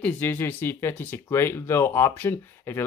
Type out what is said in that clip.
The Zuzu Z50 is a great little option if you're